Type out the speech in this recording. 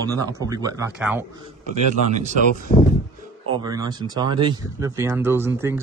And that'll probably wet back out, but the headline itself, all very nice and tidy, lovely handles and things.